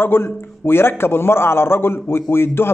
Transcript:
الرجل ويركبوا المرأة على الرجل ويدوها.